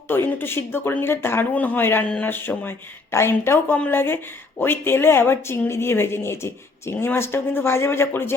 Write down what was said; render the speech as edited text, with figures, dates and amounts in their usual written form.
তো ওই জন্য একটু সিদ্ধ করে নিলে দারুণ হয় রান্নার সময়, টাইমটাও কম লাগে। ওই তেলে আবার চিংড়ি দিয়ে ভেজে নিয়েছি। চিংড়ি মাছটাও কিন্তু ভাজা ভাজা করেছি।